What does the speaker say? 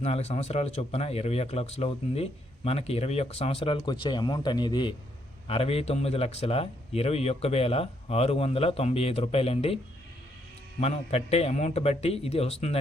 4 సంవత్సరాల చొప్పున 21 లక్షలు అవుతుంది. మనకి 21 సంవత్సరాలకు వచ్చే అమౌంట్ అనేది 69,21,695 రూపాయలండి. మనం కట్టే అమౌంట్ బట్టి ఇది వస్తుంది.